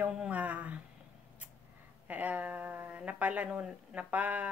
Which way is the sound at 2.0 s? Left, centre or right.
Right.